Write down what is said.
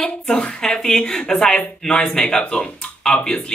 So happy. Das heißt, neues Make-up, so, obviously.